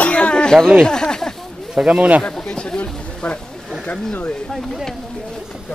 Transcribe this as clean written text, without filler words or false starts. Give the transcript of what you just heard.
Carly, sacame una. Porque ahí salió el camino de...